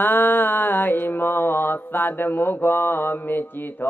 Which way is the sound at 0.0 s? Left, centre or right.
Left.